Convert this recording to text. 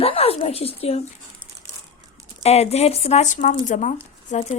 Ben açmak istiyorum. Evet, hepsini açmam o zaman. Zaten.